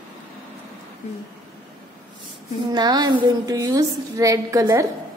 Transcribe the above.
Now I am going to use red color.